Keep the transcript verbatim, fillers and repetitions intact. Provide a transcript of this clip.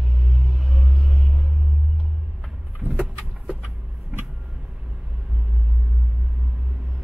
(no speech)